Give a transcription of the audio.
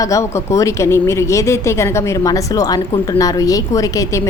ఒక కోరికని మీరు ఏదైతే కనుక మీరు మనసులో అనుకుంటున్నారో, ఏ కోరిక అయితే.